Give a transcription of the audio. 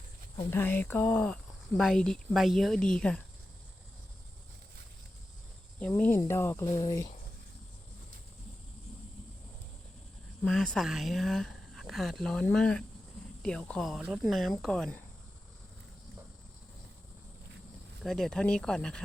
ของไทยก็ใบเยอะดีค่ะ ยังไม่เห็นดอกเลย มาสายนะคะ อากาศร้อนมาก เดี๋ยวขอรดน้ำก่อน ก็เดี๋ยวเท่านี้ก่อนนะคะ